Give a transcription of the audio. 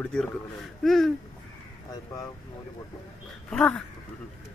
പിടിച്ചീർക്കും. അതിപ്പോ നൂല് പൊട്ടും. പോടാ.